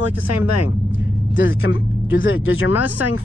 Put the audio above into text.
Like the same thing. Does your Mustang